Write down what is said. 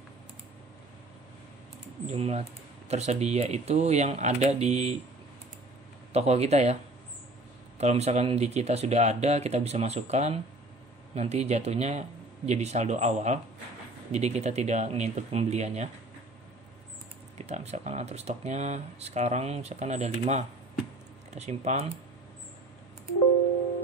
Jumlah tersedia itu yang ada di toko kita ya. Kalau misalkan di kita sudah ada, kita bisa masukkan, nanti jatuhnya jadi saldo awal. Jadi kita tidak nginput pembeliannya. Kita misalkan atur stoknya sekarang misalkan ada 5, kita simpan.